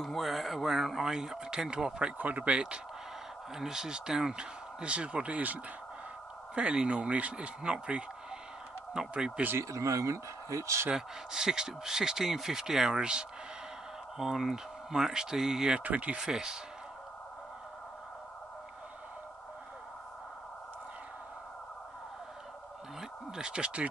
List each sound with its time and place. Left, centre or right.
0.0 s speech: centre
2.1 s speech: right
2.5 s a man's voice: centre
6.5 s a man's voice: centre
9.6 s speech: right
11.0 s speech: centre
14.1 s speech: centre
15.7 s a man's voice: right
16.2 s speech: centre
22.9 s a sound: centre